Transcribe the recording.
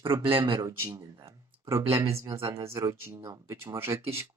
Problemy rodzinne, problemy związane z rodziną, być może jakieś